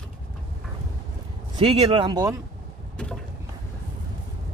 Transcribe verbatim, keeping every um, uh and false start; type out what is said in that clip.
세 개를 한번.